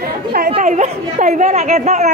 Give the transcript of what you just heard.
Taiba ra ketok.